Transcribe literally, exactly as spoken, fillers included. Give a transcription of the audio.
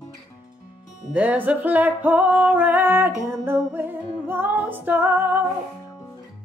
There's a flagpole rag and the wind won't stop.